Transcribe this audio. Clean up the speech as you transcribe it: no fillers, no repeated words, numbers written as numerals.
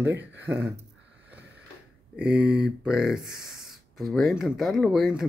Y pues voy a intentarlo, voy a intentar.